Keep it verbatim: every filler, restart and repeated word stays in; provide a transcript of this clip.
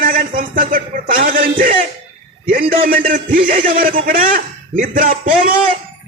కానీ సంస్థలతో కూడా సహకరించి ఎండోమెంట్ తీసేసే వరకు కూడా నిద్ర పోము.